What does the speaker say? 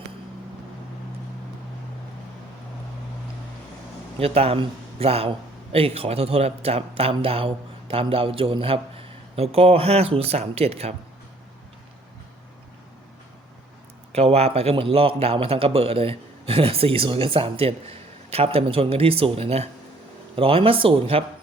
จะตามราว เอ้ยขอโทษครับตามดาวโจนส์นะครับ แล้วก็ 5037 ครับ ก็ว่าไปก็เหมือนลอกดาวมาทั้งกระเบิดเลย 40 กับ 37 ครับ แต่มันชนกันที่ศูนย์นะ100มา0ครับ